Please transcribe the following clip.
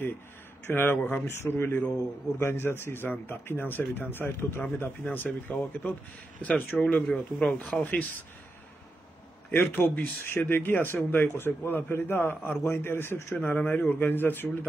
ჩვენ არა გვაქვს ამის სურვილი, რომ ორგანიზაციის ან დაფინანსებით, ან საერთოდ რამე დაფინანსებით გავაკეთოთ. ეს არის ჩვეულებრივად უბრალოდ ხალხის ერთობის შედეგი, ასე უნდა იყოს ეგ ყველაფერი და არ გვაინტერესებს ჩვენ არანაირი ორგანიზაციული.